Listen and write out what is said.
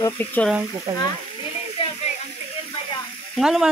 Picturean ko kayo. Dili siya kay ang tiil baya. Nga naman.